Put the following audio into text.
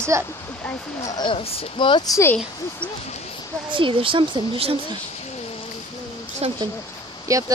Is that? I see. Well, let's see. Let's see, there's something. There's something. Something. Yep.